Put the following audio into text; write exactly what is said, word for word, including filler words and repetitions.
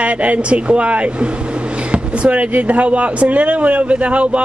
Antique White. That's what I did the whole box. And then I went over the whole box.